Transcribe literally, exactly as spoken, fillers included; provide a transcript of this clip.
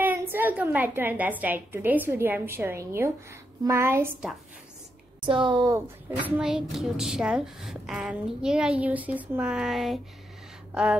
Friends, welcome back to another style. Today's video I'm showing you my stuff. So here's my cute shelf, and here I use is my uh,